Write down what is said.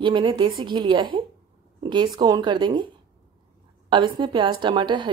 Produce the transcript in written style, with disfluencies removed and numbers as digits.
ये मैंने देसी घी लिया है। गैस को ऑन कर देंगे। अब इसमें प्याज, टमाटर, हरी